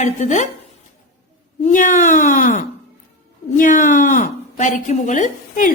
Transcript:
അടുത്തത് ഞാ. ഞാ വരയ്ക്ക് മുകളിൽ.